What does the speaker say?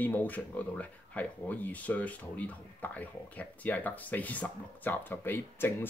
Motion 嗰度咧係可以 search 到呢套大河劇，只係得46集，就比正。